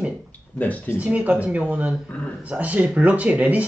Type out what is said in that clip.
네, 스팀. 스팀잇 같은 경우는 사실 블록체인 레딧.